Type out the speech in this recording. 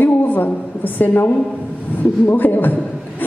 Viúva, você não morreu.